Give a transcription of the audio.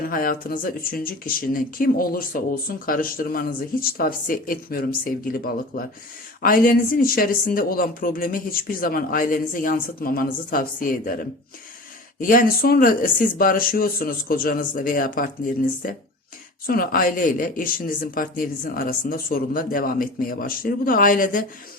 Hayatınıza üçüncü kişinin kim olursa olsun karıştırmanızı hiç tavsiye etmiyorum sevgili balıklar. Ailenizin içerisinde olan problemi hiçbir zaman ailenize yansıtmamanızı tavsiye ederim. Yani sonra siz barışıyorsunuz kocanızla veya partnerinizle. Sonra aileyle eşinizin, partnerinizin arasında sorunlar devam etmeye başlıyor. Bu da ailede.